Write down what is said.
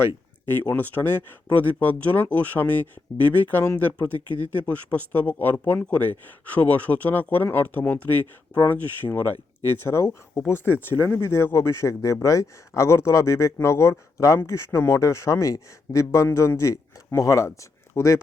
এই অনুষ্ঠানে প্রদীপ প্রজ্বলন ও স্বামী বিবেকানন্দের প্রতিকৃতিতে পুষ্পস্তবক অর্পণ করে শুভ সূচনা করেন অর্থমন্ত্রী প্রণজিৎ সিংহ রায়। এছাড়াও উপস্থিত ছিলেন বিধায়ক অভিষেক দেবরায়, আগরতলা বিবেকনগর রামকৃষ্ণ মঠের স্বামী দিব্যাঞ্জনজি মহারাজ, উদয়।